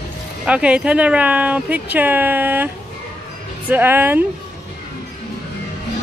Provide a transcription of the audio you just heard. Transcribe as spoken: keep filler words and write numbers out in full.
Okay, turn around, picture. 子恩。